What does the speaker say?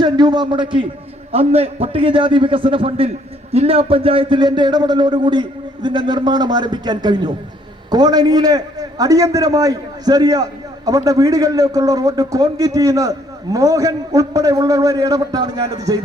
രൂപ മുടക്കി അന്ന് പട്ടികജാതി വികസന ഫണ്ടിൽ ജില്ലാ പഞ്ചായത്തിൽ എന്റെ ഇടപെടലോടുകൂടി ഇതിന്റെ നിർമ്മാണം ആരംഭിക്കാൻ കഴിഞ്ഞു. കോളനിയിലെ അടിയന്തരമായി ചെറിയ അവരുടെ വീടുകളിലേക്കുള്ള റോഡ് കോൺക്രീറ്റ് ചെയ്യുന്ന മോഹൻ ഉൾപ്പെടെയുള്ളവരെ ഇടപെട്ടാണ് ഞാനത് ചെയ്തത്.